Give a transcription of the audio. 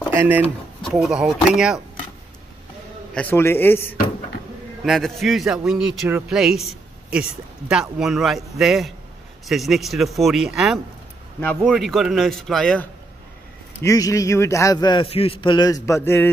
And then pull the whole thing out. That's all it is. Now the fuse that we need to replace is that one right there. It says next to the 40 amp. Now I've already got a nose plier. Usually you would have fuse pullers, but there